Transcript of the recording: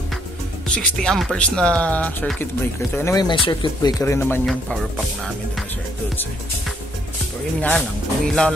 60 amperes na circuit breaker. So anyway, may circuit breaker rin naman yung power pack namin din na Sir Dudes eh. Pero yun nga lang, umilaw.